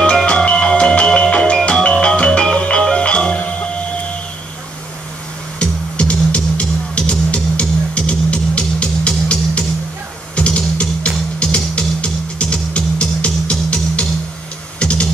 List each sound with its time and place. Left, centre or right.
0.0 s music: centre
5.6 s music: centre